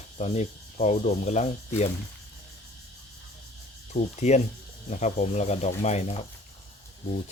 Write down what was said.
ตอนนี้พออุดมกำลังเตรียม ธูปเทียนนะครับผมแล้วก็ดอกไม้นะครับ บู